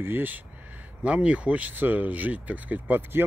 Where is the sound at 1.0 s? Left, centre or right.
Right.